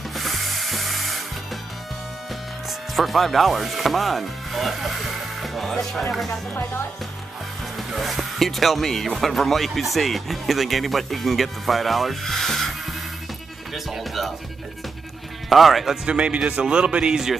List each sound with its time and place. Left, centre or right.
0.1 s music: centre
2.9 s chopping: centre
6.5 s speech: left
7.7 s speech: centre
15.5 s speech: centre
16.1 s speech: centre